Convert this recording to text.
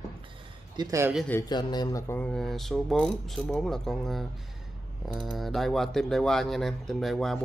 Tiếp theo giới thiệu cho anh em là con số 4. Số 4 là con Daiwa, team Daiwa nha anh em, team Daiwa.